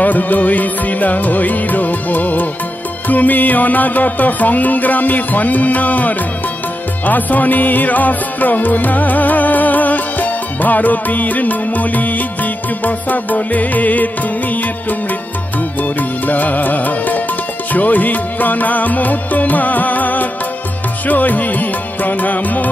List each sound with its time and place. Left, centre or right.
0.0 s music: left